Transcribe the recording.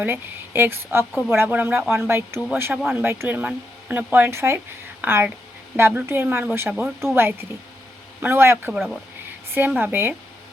তাহলে এক্স অক্ষ বরাবর আমরা 1/2 বসাবো, 1/2 এর মান মানে 0.5, আর W2 এর মান বসাবো 2/3, মানে ওয়াই অক্ষ বরাবর। সেমভাবে।